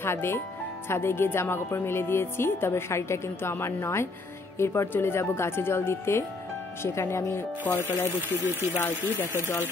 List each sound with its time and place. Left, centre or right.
0.0 s speech: left